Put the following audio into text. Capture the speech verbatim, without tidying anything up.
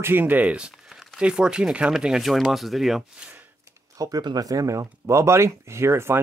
fourteen days. Day fourteen of commenting on Joey Moss's video. Hope he opens my fan mail. Well, buddy, here it finally.